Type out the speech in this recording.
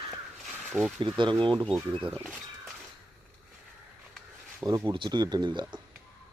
പോക്കിരിത്തരം കൊണ്ട് പോക്കിരിത്തരം. ഓനെ പിടിച്ചിട്ട് കിട്ടണില്ല.